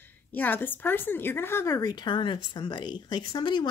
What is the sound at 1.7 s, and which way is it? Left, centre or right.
Speech, left.